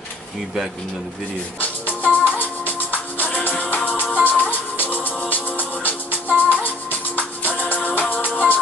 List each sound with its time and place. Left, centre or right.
1.6 s music: left